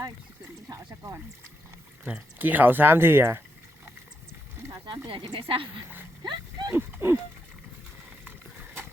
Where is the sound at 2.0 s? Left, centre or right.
Centre.